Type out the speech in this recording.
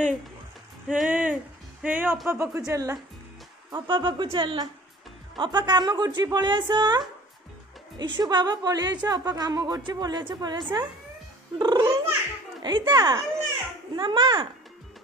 ହେ ହେ, ଅପା ପାଖକୁ ଚାଲିଲା, ଅପା ପାଖକୁ ଚାଲିଲା। ଅପା କାମ କରୁଛି, ପଳେଇ ଆସ। ଇଶୁ ବାବା, ପଳେଇ ଆସ, ଅପା କାମ କରୁଛି, ପଳେଇ ଆସ, ପଳେଇ ଆସ। ଏଇଟା ନା ମା।